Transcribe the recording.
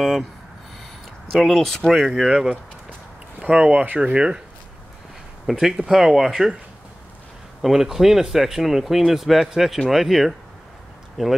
With our little sprayer here. I have a power washer here. I'm going to take the power washer. I'm going to clean a section. I'm going to clean this back section right here and let